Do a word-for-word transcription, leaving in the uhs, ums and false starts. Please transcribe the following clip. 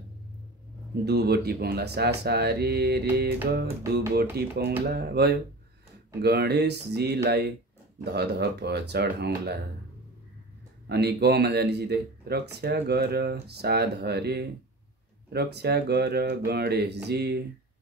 दुबो टिपौँला, सा सा रे रे ग दुबो टिपौँला भयो। गणेशजीलाई धधप चढाउँला। अनि गमा जाने सिधै रक्षा गर साधरे रक्षा गर गणेशजी।